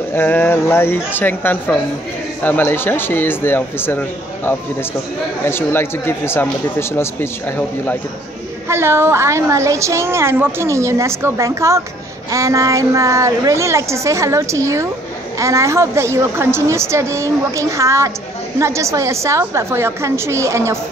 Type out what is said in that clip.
Lai Cheng Tan from Malaysia. She is the officer of UNESCO, and she would like to give you some motivational speech. I hope you like it. Hello, I'm Lei Cheng. I'm working in UNESCO Bangkok, and I'm really like to say hello to you. And I hope that you will continue studying, working hard, not just for yourself, but for your country and your